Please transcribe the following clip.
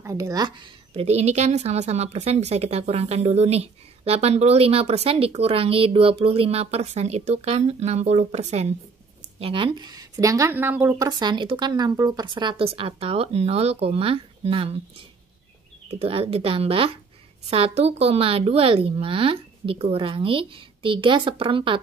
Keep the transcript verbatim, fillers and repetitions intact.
Adalah, berarti ini kan sama-sama persen, bisa kita kurangkan dulu nih. delapan puluh lima persen dikurangi dua puluh lima persen itu kan enam puluh persen, ya kan? Sedangkan enam puluh persen itu kan enam puluh per seratus atau nol koma enam. Gitu, ditambah satu koma dua lima dikurangi tiga seperempat.